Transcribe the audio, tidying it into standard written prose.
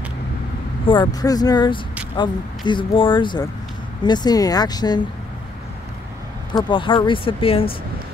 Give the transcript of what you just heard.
who are prisoners of these wars or missing in action, Purple Heart recipients.